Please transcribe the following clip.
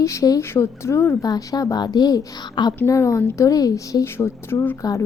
সেই শত্রুর বাসা বাঁধে আপনার অন্তরে, সেই শত্রুর কারণে।